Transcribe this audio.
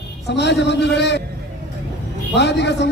ಸಮಾಜ ಬಂಧುಗಳೇ, ಮಾದಿಗ.